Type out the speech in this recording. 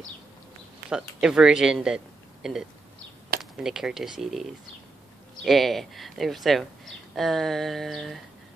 Version that in the character CDs. Yeah. So.